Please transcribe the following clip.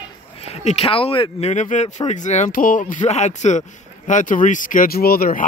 Iqaluit, Nunavut, for example, had to reschedule their